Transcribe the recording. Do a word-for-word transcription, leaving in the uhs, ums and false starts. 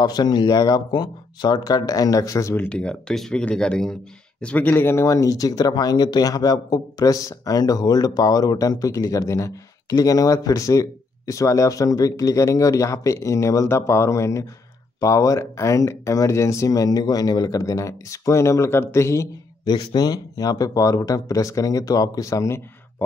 Option मिल जाएगा आपको shortcut and accessibility का, तो इस पर क्लिक करेंगे। इस पर क्लिक करने के बाद नीचे की तरफ आएंगे तो यहाँ पे आपको press and hold power button पे क्लिक कर देना है। क्लिक करने के बाद फिर से इस वाले ऑप्शन पे क्लिक करेंगे और यहाँ पे enable the power menu power and emergency menu को इनेबल कर देना है। इसको इनेबल करते ही देखते हैं यहाँ पे power button press करेंगे तो आपके सामने।